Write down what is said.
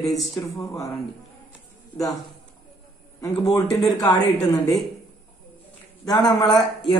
Register for warranty. ഇതാ നമുക്ക് ബോട്ടിന്റെ ഒരു കാർഡ് കിട്ടുന്നുണ്ട്. ഇതാണ് നമ്മളെ.